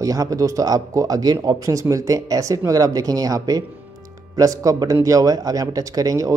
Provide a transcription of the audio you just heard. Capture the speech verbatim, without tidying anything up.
यहाँ पे दोस्तों आपको अगेन ऑप्शंस मिलते हैं। एसेट में अगर आप देखेंगे यहाँ पे प्लस का बटन दिया हुआ है, आप यहाँ पे टच करेंगे और।